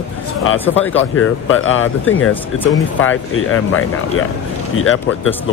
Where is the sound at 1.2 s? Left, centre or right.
Left.